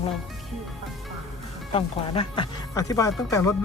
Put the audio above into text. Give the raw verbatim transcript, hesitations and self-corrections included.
เรา อยู่ฝั่งขวา ฝั่งขวานะอ่ะอธิบายตั้งแต่รถ